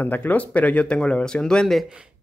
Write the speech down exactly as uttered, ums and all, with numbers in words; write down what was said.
Santa Claus, pero yo tengo la versión duende.